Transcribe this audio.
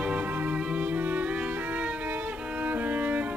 (no speech)